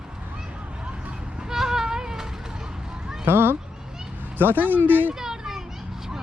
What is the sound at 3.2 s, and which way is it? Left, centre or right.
Speech, right.